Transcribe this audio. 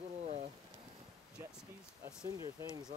Little jet skis, Ascender things.